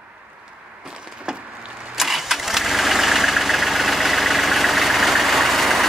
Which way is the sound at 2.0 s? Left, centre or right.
Centre.